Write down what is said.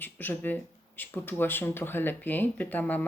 Żebyś poczuła się trochę lepiej? Pyta mama.